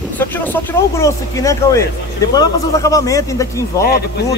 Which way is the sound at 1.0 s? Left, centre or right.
Centre.